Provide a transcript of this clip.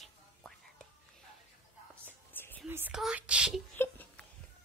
Guardate, questo si chiama scotch.